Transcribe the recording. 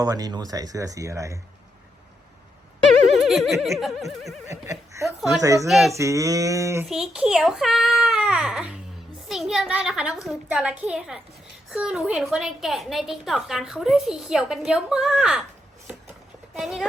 วันนี้หนูใส่เสื้อสีอะไร ทุกคน หนูใส่เสื้อสี สีเขียวค่ะ สิ่งที่เราได้นะคะนั่นก็คือจระเข้ค่ะ คือหนูเห็นคนในแกะใน TikTok กันเขาได้สีเขียวกันเยอะมาก และนี่ก็